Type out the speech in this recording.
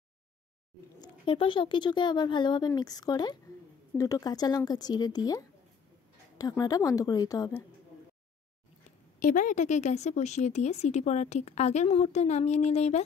এরপর সব কিছুকে আবার ভালোভাবে মিক্স করে দুটো কাঁচা লঙ্কা চিড়ে দিয়ে ঢাকনাটা বন্ধ করে দিতে হবে। এবার এটাকে গ্যাসে বসিয়ে দিয়ে সিটি পড়ার ঠিক আগের মুহূর্তে নামিয়ে নিলেই ব্যাস।